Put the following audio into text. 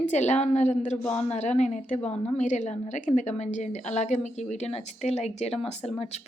ఎలా ఉన్నారు అందరూ? బాగున్నారా? నేనైతే బాగున్నా. మీరు ఎలా ఉన్నారా? కింద కమెంట్ చేయండి. అలాగే మీకు ఈ వీడియో నచ్చితే లైక్ చేయడం అస్సలు మర్చిపో.